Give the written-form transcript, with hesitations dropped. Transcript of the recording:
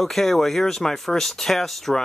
Okay, well here's my first test run.